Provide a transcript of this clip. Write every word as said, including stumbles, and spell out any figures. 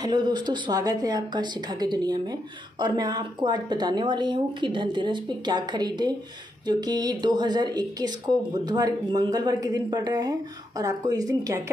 Hello दोस्तों, स्वागत है आपका शिखा की दुनिया में। और मैं आपको आज बताने वाली हूँ कि धनतेरस पे क्या खरीदें, जो कि दो हज़ार इक्कीस को बुधवार मंगलवार के दिन पड़ रहा है और आपको इस दिन क्या क्या।